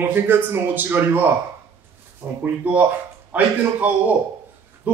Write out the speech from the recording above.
この喧嘩四つの大内刈りは、ポイントは相手の顔をど